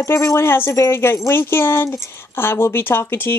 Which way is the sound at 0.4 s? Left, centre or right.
Left.